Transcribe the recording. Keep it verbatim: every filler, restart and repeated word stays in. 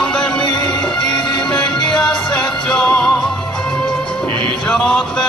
De mí y dime qué has hecho, y yo te